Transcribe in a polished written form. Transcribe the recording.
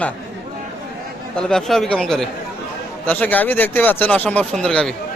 না, তাহলে ব্যবসা হবে কেমন করে? দর্শক গাভি দেখতে পাচ্ছেন, অসম্ভব সুন্দর গাভি।